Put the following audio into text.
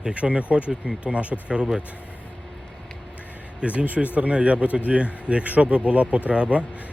Якщо не хочуть, ну, то на що таке робити? І з іншої сторони, я би тоді, якщо би була потреба,